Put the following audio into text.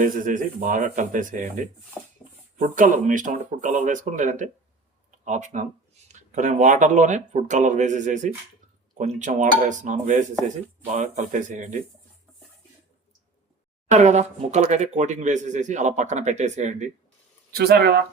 వేసేసేసి బాగా కలిపేసేయండి. Food colour మీ ఇష్టం ఉంటే ఫుడ్ కలర్ వేసుకుని, లేదంటే ఆప్షనల్. కానీ వాటర్లోనే ఫుడ్ కలర్ వేసేసేసి కొంచెం వాటర్ వేస్తున్నాను, వేసేసేసి బాగా కలిపేసేయండి. చూసారు కదా, ముక్కలకైతే కోటింగ్ వేసేసేసి అలా పక్కన పెట్టేసేయండి. చూసారు కదా.